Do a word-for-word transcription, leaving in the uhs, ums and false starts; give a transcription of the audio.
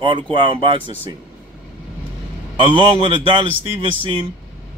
Article out in Boxing Scene. Along with Adonis Stevenson.